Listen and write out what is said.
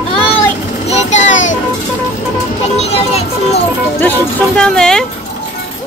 Oh, you done. Can you go get some more for me? There's some down there.